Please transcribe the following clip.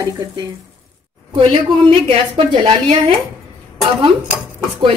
करते हैं। कोयले को हमने गैस पर जला लिया है। अब हम इस कोयले